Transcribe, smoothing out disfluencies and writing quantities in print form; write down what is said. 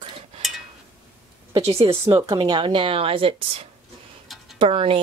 But you see the smoke coming out now as it's burning.